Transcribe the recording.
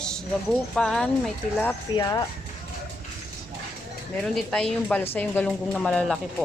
Dagupan, may tilapia. Meron din tayo yung balsa, yung galunggong na malalaki po.